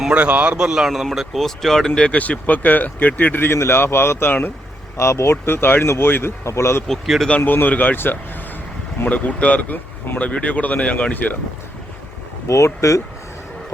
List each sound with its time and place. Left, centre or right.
0.1 s speech: right
0.9 s speech: centre
2.0 s speech: left
3.5 s speech: left
4.3 s speech: left
4.9 s speech: left
5.8 s speech: left
6.1 s speech: left
6.4 s speech: left
7.4 s speech: left
7.9 s speech: left
9.0 s speech: left
12.5 s speech: left